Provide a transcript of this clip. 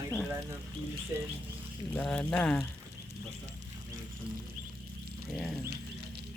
Wala ng Pilsen. Wala na. Ayan.